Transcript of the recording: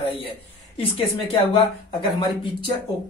रही है। इस केस में क्या हुआ, अगर हमारी पिक्चर